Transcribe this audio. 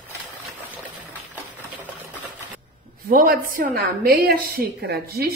Vou adicionar meia xícara de